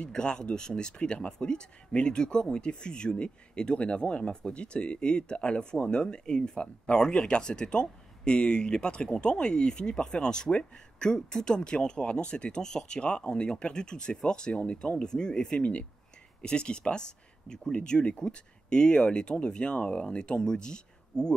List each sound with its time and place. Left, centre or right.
0.0 s speech: left
15.6 s speech: left